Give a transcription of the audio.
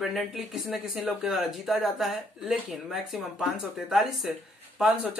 Independently किसी न किसी लोग के द्वारा जीता जाता है, लेकिन मैक्सिमम 543 से 540।